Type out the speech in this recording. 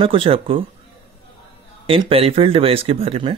मैं कुछ आपको इन पेरिफेरल डिवाइस के बारे में।